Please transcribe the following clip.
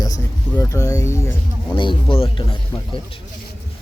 আছে, পুরোটাই অনেক বড় একটা নাইট মার্কেট।